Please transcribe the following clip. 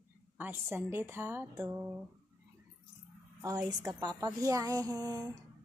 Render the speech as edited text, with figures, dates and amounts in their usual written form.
आज संडे था तो, और इसका पापा भी आए हैं।